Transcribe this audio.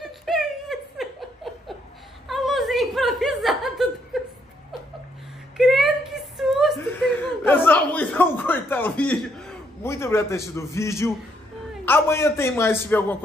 Que é isso? A luzinha improvisada do Credo, que susto! Tem vontade. Pessoal, vamos cortar o vídeo. Muito obrigado por ter assistido o vídeo. Amanhã tem mais, se tiver alguma coisa.